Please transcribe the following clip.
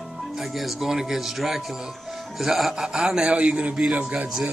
I guess, going against Dracula. Because how in the hell are you going to beat up Godzilla?